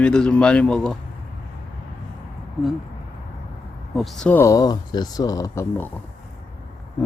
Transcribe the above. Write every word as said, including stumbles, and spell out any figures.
미도 좀 많이 먹어. 응? 없어. 됐어. 밥 먹어.